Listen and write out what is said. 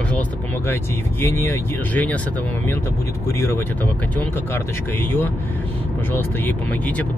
Пожалуйста, помогайте Евгении. Женя с этого момента будет курировать этого котенка, карточка ее. Пожалуйста, ей помогите.